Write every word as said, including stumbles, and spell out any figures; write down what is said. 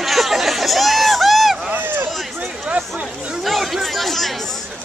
Great reference.